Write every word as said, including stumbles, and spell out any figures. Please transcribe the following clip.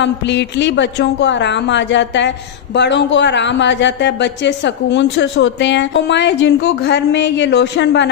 Completely बच्चों को आराम आ जाता है, बड़ों को आराम आ जाता है, बच्चे सुकून से सोते हैं। माएँ जिनको घर में ये लोशन बना।